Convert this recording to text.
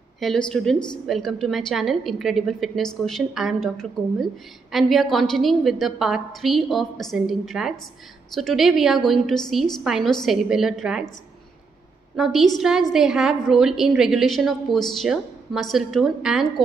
Hello students, welcome to my channel Incredible Fitness Quotient. I am Dr. Komal and we are continuing with the part 3 of ascending tracts. So today we are going to see spinocerebellar tracts. Now these tracts, they have role in regulation of posture, muscle tone and